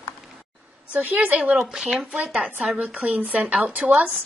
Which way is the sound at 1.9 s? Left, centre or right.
Centre.